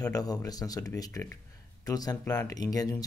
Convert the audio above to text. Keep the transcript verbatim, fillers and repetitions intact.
Of operation should be straight. Tools and plant engage हुन्छ।